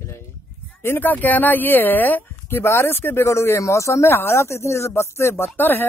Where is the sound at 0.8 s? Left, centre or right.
Left.